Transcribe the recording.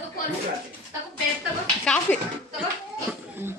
Coffee.